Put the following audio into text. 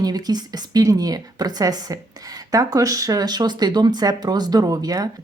В якісь спільні процеси. Також шостий дом — це про здоров'я.